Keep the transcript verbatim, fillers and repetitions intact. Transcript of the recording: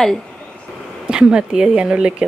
A Matías ya no le quedó.